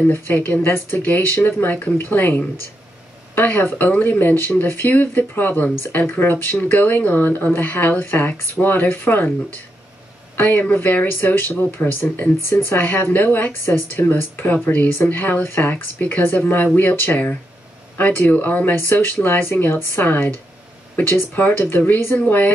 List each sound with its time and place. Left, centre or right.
0.0 s speech: left
10.3 s speech: left